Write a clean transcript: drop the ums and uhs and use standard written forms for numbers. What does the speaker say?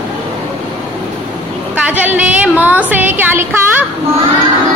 काजल ने म से क्या लिखा?